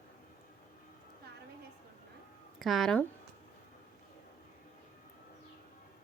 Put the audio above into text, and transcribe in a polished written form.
కారం.